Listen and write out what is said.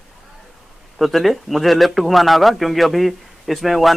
तो चलिए मुझे लेफ्ट घुमाना होगा क्योंकि अभी इसमें 1